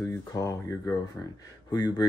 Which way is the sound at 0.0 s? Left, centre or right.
Centre.